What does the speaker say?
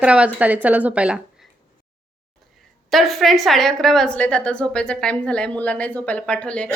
11 वाजत आले, चला झोपायला. तर फ्रेंड, 11:30 वाजलेत, आता झोपायचा टाइम झालाय. मुलांनाही झोपायला पाठवले.